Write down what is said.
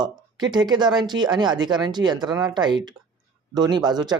की ठेकेदारांची आणि अधिकाऱ्यांची यंत्रणा टाईट? दोन्ही बाजूच्या.